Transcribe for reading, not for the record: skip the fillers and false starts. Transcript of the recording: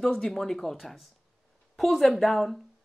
Those demonic altars, pulls them down.